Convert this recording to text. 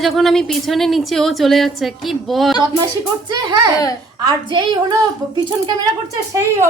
যখন আমি পিছনে নিচ্ছি ও চলে যাচ্ছে, কি বদমাশি করছে। হ্যাঁ, আর যেই হলো পিছন ক্যামেরা করছে সেই।